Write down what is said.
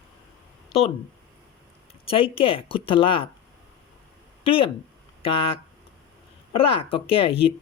ต้น ใช้แก้คุดทะราด เกลื้อน กลาก รากก็แก้หิด